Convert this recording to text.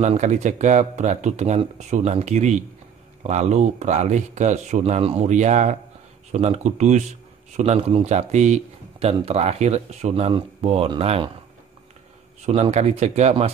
Sunan Kalijaga beradu dengan Sunan Giri, lalu beralih ke Sunan Muria, Sunan Kudus, Sunan Gunung Jati, dan terakhir Sunan Bonang. Sunan Kalijaga.